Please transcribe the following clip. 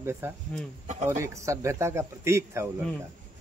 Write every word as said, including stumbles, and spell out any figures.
था और एक सभ्यता का प्रतीक था वो लड़का।